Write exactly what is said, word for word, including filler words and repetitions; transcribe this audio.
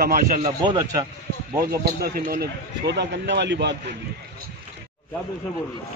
माशाल्लाह बहुत अच्छा, बहुत ज़बरदस्त इन्होंने सौदा करने वाली बात बोली है। क्या पैसे बोल रहे?